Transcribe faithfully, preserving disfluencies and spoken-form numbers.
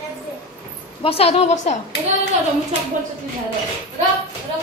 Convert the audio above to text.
ବସାଅ, ତମେ ବସାଅ। ମୁଁ ଛୁଆକୁ ଭଲସେ।